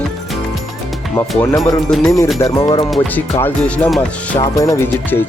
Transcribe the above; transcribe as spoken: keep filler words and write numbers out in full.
మా phone number ఉంటుంది, మీరు ధర్మవరం వచ్చి కాల్ చేసినా మా షాప్ అయినా విజిట్ చేయొచ్చు.